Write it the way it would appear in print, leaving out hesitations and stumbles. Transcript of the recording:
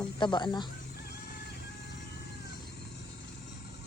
Taba na.